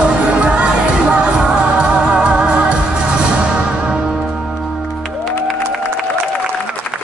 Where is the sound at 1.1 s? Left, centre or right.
Centre.